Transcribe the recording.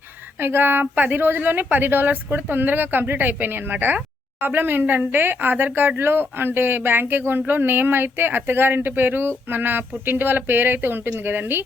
ఇక 10 రోజుల్లోనే $10 కూడా తొందరగా కంప్లీట్ అయిపోయినాయి అనమాట. ప్రాబ్లం ఏంటంటే ఆధార్ కార్డులో అంటే బ్యాంక్ అకౌంట్లో నేమ్ అయితే అత్తగారింటి పేరు, మన పుట్టింటి వాళ్ళ పేరు అయితే ఉంటుంది కదండి.